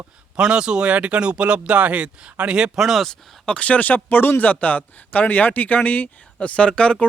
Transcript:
फणस या ठिकाणी उपलब्ध आहेत आणि हे फणस अक्षरशः पडून जातात, कारण या ठिकाणी सरकारकडून.